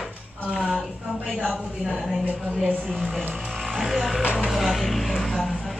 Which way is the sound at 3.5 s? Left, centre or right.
Centre.